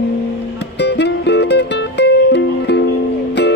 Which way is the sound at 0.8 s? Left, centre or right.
Left.